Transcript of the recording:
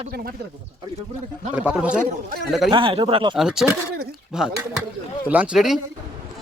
তাহলে পাঁপড় ভাজা, আন্ডা কারি। হ্যাঁ, এটার উপর রাখলো। আর হচ্ছে ভাত। তো লাঞ্চ রেডি।